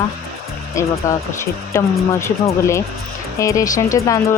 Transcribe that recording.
हे बघा कशी टम्म अशी भोगले. हे रेशनचे तांदूळ.